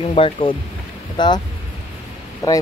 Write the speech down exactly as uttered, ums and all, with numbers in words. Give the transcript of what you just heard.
Yung barcode. Ito. Try.